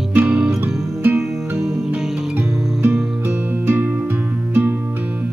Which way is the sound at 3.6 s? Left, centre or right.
Right.